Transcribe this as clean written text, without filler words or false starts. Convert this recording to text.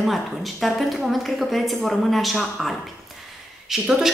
Atunci, dar pentru moment cred că pereții vor rămâne așa albi. Și totuși